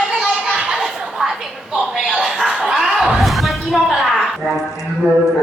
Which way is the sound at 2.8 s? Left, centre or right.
Centre.